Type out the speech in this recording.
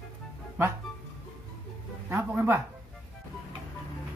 Mbah. Apa kowe, Mbah?